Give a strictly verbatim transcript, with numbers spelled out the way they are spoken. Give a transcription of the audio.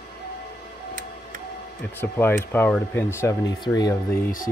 It supplies power to pin seventy-three of the C.